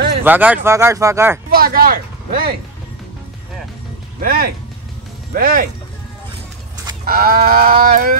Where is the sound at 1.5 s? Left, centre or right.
Right.